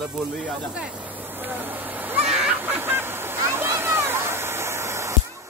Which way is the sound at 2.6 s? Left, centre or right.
Right.